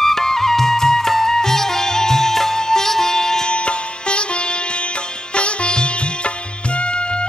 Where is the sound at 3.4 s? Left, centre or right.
Left.